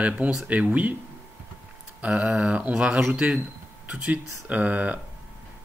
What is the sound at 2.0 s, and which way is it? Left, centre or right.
Speech, right.